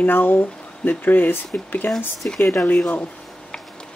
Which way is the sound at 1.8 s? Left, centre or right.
Left.